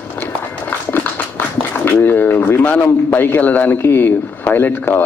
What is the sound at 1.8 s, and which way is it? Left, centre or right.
A man's voice, left.